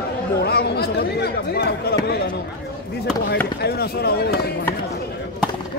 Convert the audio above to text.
Volado con un zapato iba a ir a buscar la pelota, no. Dice Cuajete, hay una sola bola, imagínate.